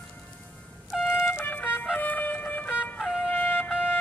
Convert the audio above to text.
(no speech)